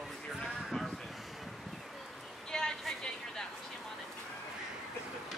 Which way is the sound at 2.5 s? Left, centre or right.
Centre.